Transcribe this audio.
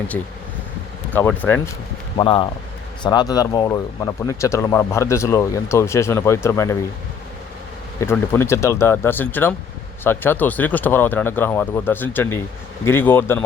నుంచి. కాబట్టి ఫ్రెండ్స్, మన సనాతన ధర్మంలో మన పుణ్యక్షేత్రాలు మన భారతదేశంలో ఎంతో విశేషమైన పవిత్రమైనవి. ఇటువంటి పుణ్యక్షేత్రాలు దర్శించడం సాక్షాత్తు శ్రీకృష్ణ పరమాత్మ అనుగ్రహం. అదిగో దర్శించండి గిరి గోవర్ధన.